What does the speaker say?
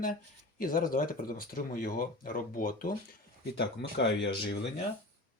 І зараз давайте продемонструємо його роботу. І так, вмикаю я живлення.